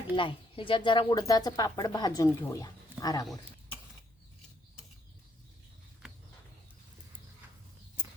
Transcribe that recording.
लाय ह्याच्यात जरा उडदाचं पापड भाजून घेऊया आरावर.